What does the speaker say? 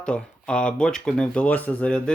А бочку не вдалося зарядити.